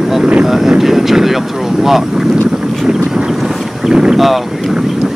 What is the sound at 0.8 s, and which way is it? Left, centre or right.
Speech, centre.